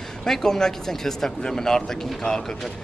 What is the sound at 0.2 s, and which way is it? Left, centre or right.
Speech, centre.